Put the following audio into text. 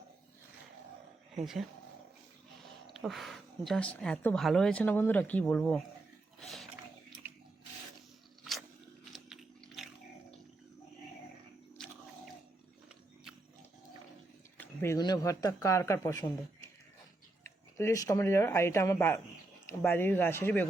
এই যে, উফ, জাস্ট এত ভালো হয়েছে না বন্ধুরা, কি বলবো। বেগুনের ভর্তা কার কার পছন্দ প্লিজ কমেন্টে যাও। আর এটা আমার বাড়ির গাছেরই বেগুন।